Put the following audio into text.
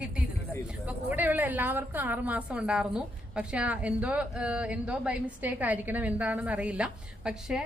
കിട്ടിയിരുന്നത്. അപ്പൊ കൂടെയുള്ള എല്ലാവർക്കും 6 മാസം ഉണ്ടായിരുന്നു. പക്ഷെ എന്തോ ബൈ മിസ്റ്റേക്ക് ആയിരിക്കണം, എന്താണെന്ന് അറിയില്ല. പക്ഷെ.